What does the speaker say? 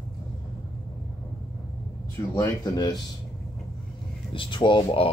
To lengthen this is 12